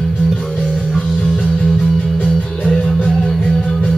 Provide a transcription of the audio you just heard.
Lay back head on the